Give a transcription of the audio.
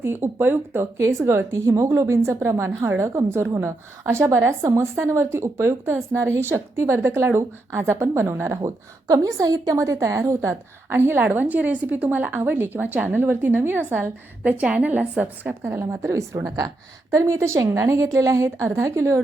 ती उपयुक्त केस गळती, हिमोग्लोबिनचं प्रमाण, हाडं कमजोर होणं अशा बऱ्याच समस्यांवरती उपयुक्त असणारे हे शक्तिवर्धक लाडू आज आपण बनवणार आहोत. कमी साहित्यामध्ये तयार होतात आणि ही लाडवांची रेसिपी तुम्हाला आवडली किंवा चॅनलवरती नवीन असाल तर चॅनलला सबस्क्राईब करायला मात्र विसरू नका. तर मी इथे शेंगदाणे घेतलेले आहेत, अर्धा किलो.